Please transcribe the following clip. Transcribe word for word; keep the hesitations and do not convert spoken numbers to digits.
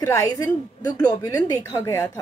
Rise in the globulin देखा गया था।